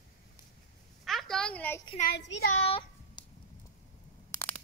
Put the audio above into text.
Achtung, gleich knallt's wieder.